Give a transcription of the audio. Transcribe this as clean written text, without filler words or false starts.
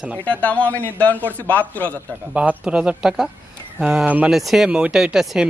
এটার দামও আমি নির্ধারণ করছি 72,000 টাকা। 72,000 টাকা, মানে সেম, ওইটা এটা সেম।